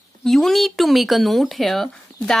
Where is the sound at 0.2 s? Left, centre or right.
Centre.